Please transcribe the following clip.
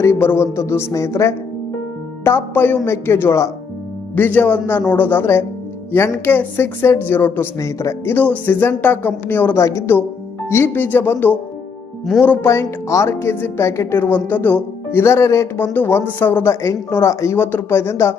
ಬರುವಂಥದ್ದು ಸ್ನೇಹಿತರೆ. ಟಾಪ್ 5 ಮೆಕ್ಕೆಜೋಳ ಬೀಜವನ್ನು ನೋಡೋದಾದರೆ NK 6802 ಸ್ನೇಹಿತರೆ. ಇದು ಸಿಜೆಂಟಾ ಕಂಪ್ನಿಯವರದಾಗಿದ್ದು, ಈ ಬೀಜ ಬಂದು 3.6 ಕೆಜಿ ಪ್ಯಾಕೆಟ್ ಇರುವಂಥದ್ದು. ಇದರ ರೇಟ್ ಬಂದು 1850 ರೂಪಾಯಿದಿಂದ.